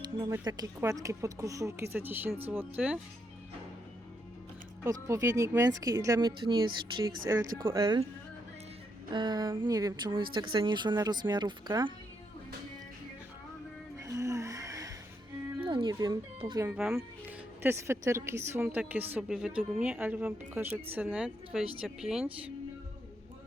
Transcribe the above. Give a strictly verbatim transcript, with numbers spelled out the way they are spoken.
Mamy takie kładki pod koszulki za dziesięć złotych. Odpowiednik męski i dla mnie to nie jest trzy X L, tylko L. E, nie wiem, czemu jest tak zaniżona rozmiarówka. E, no nie wiem, powiem wam. Te sweterki są takie sobie według mnie, ale wam pokażę cenę. dwadzieścia pięć.